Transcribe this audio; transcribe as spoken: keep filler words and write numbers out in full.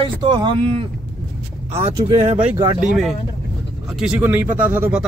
तो हम आ चुके हैं भाई गाड़ी में, किसी को नहीं पता था तो बता।